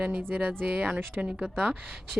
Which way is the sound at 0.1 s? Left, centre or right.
Right.